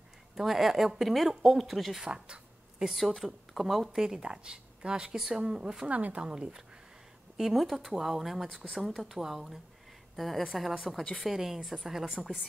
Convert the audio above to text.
Então é o primeiro outro de fato, esse outro como alteridade. Então acho que isso é fundamental no livro. E muito atual, né? Uma discussão muito atual, né? Essa relação com a diferença, essa relação com esse